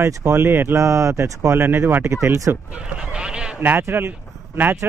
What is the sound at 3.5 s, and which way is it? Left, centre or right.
Speech, right.